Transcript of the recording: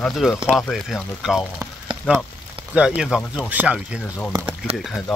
那这个花费非常的高哦。那在验房这种下雨天的时候呢，我们就可以看得到。